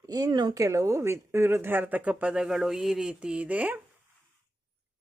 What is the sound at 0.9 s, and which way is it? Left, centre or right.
Speech, right.